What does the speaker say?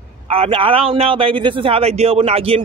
I don't know. Maybe this is how they deal with not getting